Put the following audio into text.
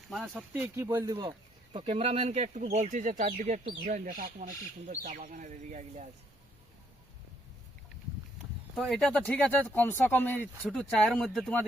মানে সত্যি কি বল দিব। তো ক্যামেরাম্যানকে একটু বলছি যে চারদিকে একটু ঘুরে দেখা, মানে কি সুন্দর চা বাগানের এরিয়া গুলো আছে। তো এটা তো ঠিক আছে, কমসে কম এই ছোট চায়ের মধ্যে তোমাদের।